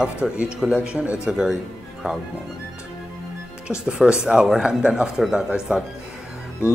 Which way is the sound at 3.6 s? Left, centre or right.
Centre.